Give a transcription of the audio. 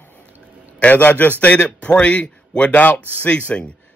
As I just stated, pray without ceasing.